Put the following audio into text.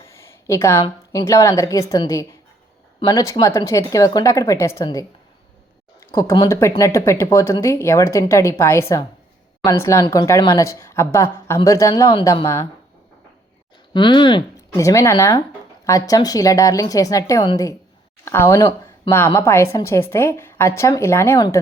ఇక ఇంట్లో వాళ్ళందరికీ ఇస్తుంది. మనోజ్కి మాత్రం చేతికి ఇవ్వకుండా అక్కడ పెట్టేస్తుంది. కుక్క ముందు పెట్టినట్టు పెట్టిపోతుంది. ఎవడు తింటాడు ఈ పాయసం మనసులో అనుకుంటాడు మనోజ్. అబ్బా, అమృతంలో ఉందమ్మా. నిజమే నానా, అచ్చం షీలా డార్లింగ్ చేసినట్టే ఉంది. అవును, మా అమ్మ పాయసం చేస్తే అచ్చం ఇలానే ఉంటుంది.